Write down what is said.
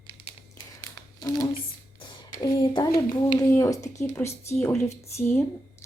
Ось. І далі були ось такі прості олівці.